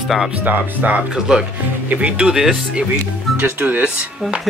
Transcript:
Stop, stop, stop. Because look, if we do this, if we just do this.